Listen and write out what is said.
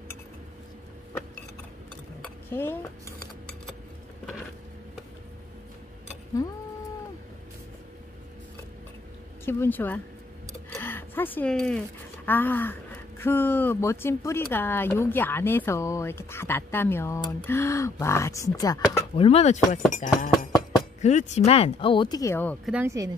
이렇게. 기분 좋아. 사실 그 멋진 뿌리가 여기 안에서 이렇게 다 났다면 와, 진짜 얼마나 좋았을까. 그렇지만 어떻게 해요. 그 당시에는.